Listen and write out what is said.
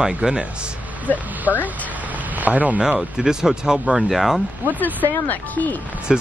My goodness. Is it burnt? I don't know. Did this hotel burn down? What's it say on that key? It says